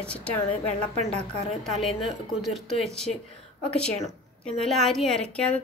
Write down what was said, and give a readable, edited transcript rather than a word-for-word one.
അരച്ചിട്ടാണ് വെള്ളപ്പം ഉണ്ടാക്കാറ്. തലേന്ന് കുതിർത്ത് വെച്ച് ഒക്കെ ചെയ്യണം. എന്നാൽ അരി അരയ്ക്കാതെ.